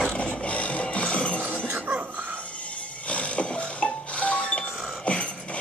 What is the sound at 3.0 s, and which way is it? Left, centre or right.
Music, left.